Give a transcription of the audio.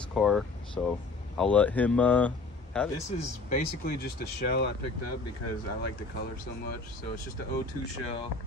Car, so I'll let him have it. This is basically just a shell I picked up because I like the color so much. So it's just an O2 shell.